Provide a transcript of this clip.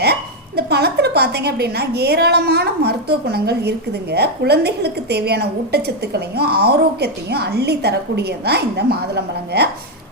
இந்த பழத்தில் பார்த்தீங்க அப்படின்னா ஏராளமான மருத்துவ குணங்கள் இருக்குதுங்க. குழந்தைகளுக்கு தேவையான ஊட்டச்சத்துக்களையும் ஆரோக்கியத்தையும் அள்ளி தரக்கூடியதான் இந்த மாதுளம்பழங்க.